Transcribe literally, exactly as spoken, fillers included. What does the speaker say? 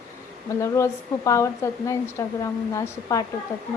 मला रोज खूप आवडतात ना इंस्टाग्रामहून असे पाठवतात.